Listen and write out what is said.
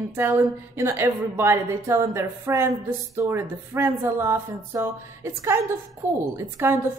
Telling, you know, everybody, they telling their friends the story, the friends are laughing. So it's kind of cool. It's kind of